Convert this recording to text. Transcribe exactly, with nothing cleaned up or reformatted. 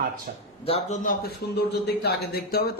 আচ্ছা। যার জন্য আপনার সৌন্দর্য দিকটা আগে দেখতে হবে।